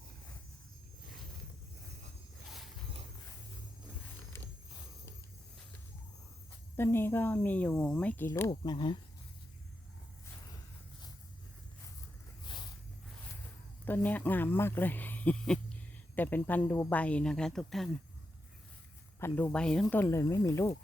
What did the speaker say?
ต้นนี้ก็มีอยู่ไม่กี่ลูกนะคะ ต้นนี้งามมากเลย แต่เป็นพันธุ์ดูไบนะคะ ทุกท่าน พันธุ์ดูไบทั้งต้นเลยไม่มีลูก